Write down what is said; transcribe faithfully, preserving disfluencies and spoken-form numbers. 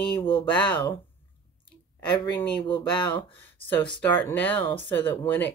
Knee will bow. Every knee will bow. So start now so that when it